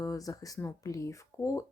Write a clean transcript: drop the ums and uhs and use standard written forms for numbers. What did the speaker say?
захисну плівку.